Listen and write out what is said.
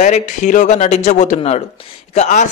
Direct హీరోగా నటించబోతున్నాడు. ఇక are.